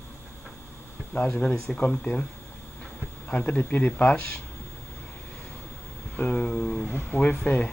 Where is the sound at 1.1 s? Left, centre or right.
Left.